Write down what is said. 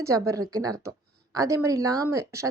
ஜபர் இருக்குன்னு அர்த்தம். அதே மாதிரி லாமு.